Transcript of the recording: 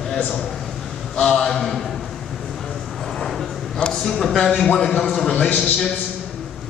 Asshole. I'm super petty when it comes to relationships.